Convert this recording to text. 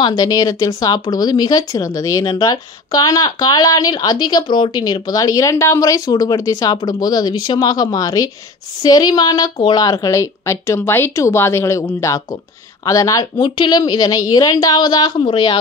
அந்த நேரத்தில் சாப்பிடுவது மிகச் சிறந்தது. ஏனென்றால் காளானில் அதிக புரோட்டீன் இருப்பதால் இரண்டாம் முறை சூடுபடுத்தி சாப்பிடும்போது அது விஷமாக மாறி செரிமான கோளாறுகளை மற்றும் வயிற்று உபாதைகளை உண்டாக்கும். அதனால் முற்றிலும் இதனை இரண்டாவதாக முறையாக.